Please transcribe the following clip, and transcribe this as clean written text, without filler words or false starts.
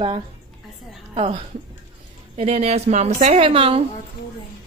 Bye. I said hi. Oh. And then there's Mama. Say hey, Mama.